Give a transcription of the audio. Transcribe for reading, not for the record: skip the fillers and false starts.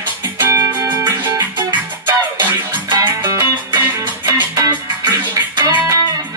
(no speech)